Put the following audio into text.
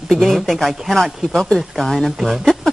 Beginning to think I cannot keep up with this guy, and I'm thinking, this must